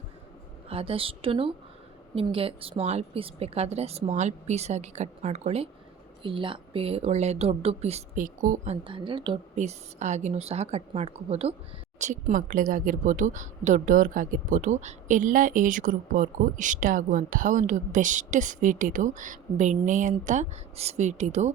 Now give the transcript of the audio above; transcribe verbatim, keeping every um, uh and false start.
ಆದಷ್ಟು ನಿಮಗೆ small piece ಬೇಕಾದರೆ ಸ್ಮಾಲ್ ಪೀಸಾಗಿ ಕಟ್ ಮಾಡ್ಕೊಳ್ಳಿ. ಇಲ್ಲ ಬೇ ಒಳ್ಳೆ ದೊಡ್ಡ ಪೀಸ್ ಬೇಕು ಅಂತ ಅಂದರೆ ದೊಡ್ಡ ಪೀಸ್ ಆಗಿಯೂ ಸಹ ಕಟ್ ಮಾಡ್ಕೋಬೋದು. ಚಿಕ್ಕ ಮಕ್ಕಳಿಗಾಗಿರ್ಬೋದು, ದೊಡ್ಡವ್ರಿಗಾಗಿರ್ಬೋದು, ಎಲ್ಲ ಏಜ್ ಗ್ರೂಪ್ ಅವ್ರಿಗೂ ಇಷ್ಟ ಆಗುವಂತಹ ಒಂದು ಬೆಸ್ಟ್ ಸ್ವೀಟ್ ಇದು. ಬೆಣ್ಣೆಯಂಥ ಸ್ವೀಟ್ ಇದು.